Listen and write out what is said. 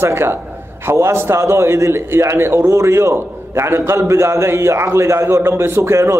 Xawaastaadoo idil yani uruuriyo, yani qalbigaaga iyo caqligaaga oo dhan ba isu keeno.